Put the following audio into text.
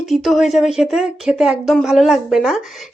তিতো হয়ে যাবে খেতে, খেতে একদম ভালো লাগবে না।